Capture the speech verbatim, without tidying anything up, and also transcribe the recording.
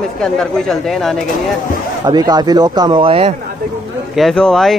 इसके अंदर को ही चलते हैं नहाने के लिए। अभी काफ़ी लोग कम हो गए हैं। कैसे हो भाई?